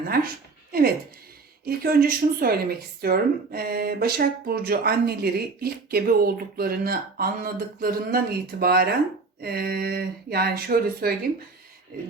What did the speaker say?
Evet, ilk önce şunu söylemek istiyorum. Başak Burcu anneleri ilk gebe olduklarını anladıklarından itibaren, yani şöyle söyleyeyim,